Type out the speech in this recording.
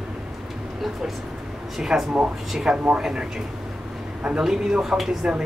La fuerza. She had more energy. And the libido, how is the